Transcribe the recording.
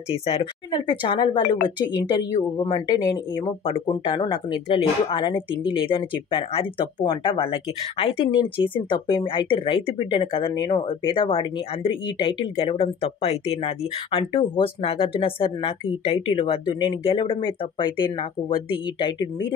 చేశారు. 40 ఛానల్ వాళ్ళు వచ్చి ఇంటర్వ్యూ ఇవ్వమంటే నేను ఏమో పడుకుంటాను, నాకు నిద్ర లేదు, అలానే తిండి లేదు అని చెప్పాను. అది తప్పు అంట వాళ్ళకి. అయితే నేను చేసిన తప్పు ఏమి? అయితే రైతు బిడ్డను కదా నేను, పేదవాడిని, అందరూ ఈ టైటిల్ గెలవడం తప్పు అయితే నాది అంటూ హోస్ట్ నాగార్జున సార్ నాకు ఈ టైటిల్ వద్దు, నేను గెలవడమే తప్పు అయితే నాకు వద్దు ఈ టైటిల్, మీరే.